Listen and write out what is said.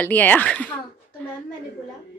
नहीं आया। हाँ, तो मैम मैंने बोला।